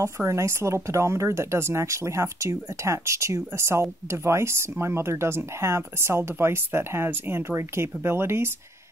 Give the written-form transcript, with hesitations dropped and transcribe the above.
For a nice little pedometer that doesn't actually have to attach to a cell device. My mother doesn't have a cell device that has Android capabilities.